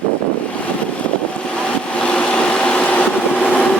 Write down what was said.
(no speech)